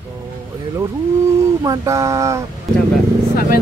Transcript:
Oh, ini lur, mantap. Coba.